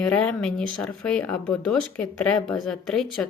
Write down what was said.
Ремені, шарфи або дошки треба за 3-4.